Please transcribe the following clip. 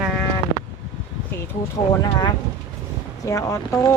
าน สี two-tone นะคะ เกียร์ออโต้